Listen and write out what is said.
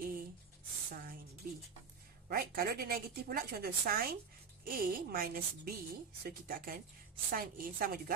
A sin B. Right? Kalau dia negatif pula, contoh sin A minus B, so kita akan sin A sama juga.